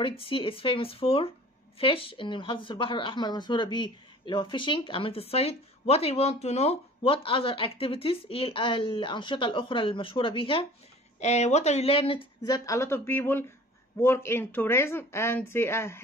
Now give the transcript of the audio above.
Red Sea is famous for fish، إن محافظة البحر الأحمر مشهورة بيه اللي هو fishing، عملية الصيد. What I want to know, what other activities، إيه الأنشطة الأخرى المشهورة بيها. What I learned that a lot of people work in tourism and they